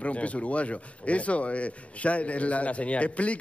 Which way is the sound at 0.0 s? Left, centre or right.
Left.